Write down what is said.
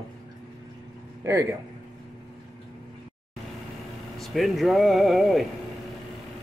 There you go. Spin dry.